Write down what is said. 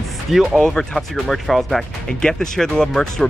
Steal all of our top secret merch files back and get the Share the Love merch store